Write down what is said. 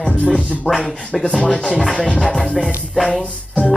Twist your brain, make us wanna chase fame, having fancy things.